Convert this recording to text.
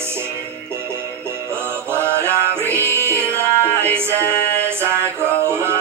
But what I realize as I grow up.